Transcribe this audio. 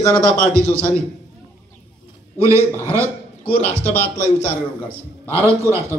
जनता party जो छ नि, उसले भारतको राष्ट्रवादलाई उच्चारण गर्छ, भारतको राष्ट्र।